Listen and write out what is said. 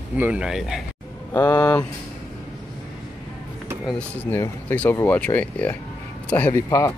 Moon Knight. Oh, this is new. I think it's Overwatch, right? Yeah. It's a heavy pop.